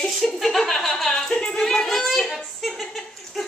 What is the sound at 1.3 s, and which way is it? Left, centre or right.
Music, left.